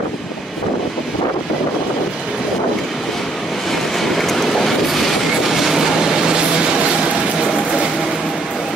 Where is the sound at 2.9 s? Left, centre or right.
Centre.